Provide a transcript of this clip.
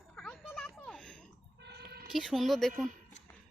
কি সুন্দর দেখুন।